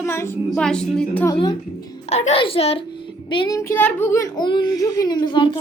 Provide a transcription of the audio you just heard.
Hemen başlatalım. Arkadaşlar, benimkiler bugün 10. günümüz arkadaşlar.